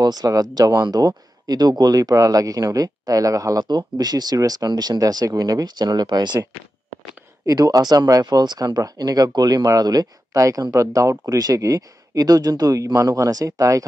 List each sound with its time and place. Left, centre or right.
0.0 s speech: right
3.6 s speech: right
7.4 s speech: right